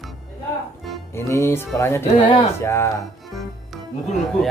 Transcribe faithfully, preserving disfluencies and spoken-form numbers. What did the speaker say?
Ini sekolahnya di Malaysia.